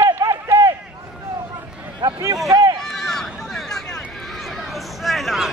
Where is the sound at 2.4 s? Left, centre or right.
Right.